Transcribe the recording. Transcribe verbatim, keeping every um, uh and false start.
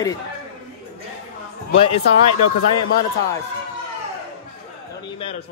But it's all right though, cause I ain't monetized. Don't even matter.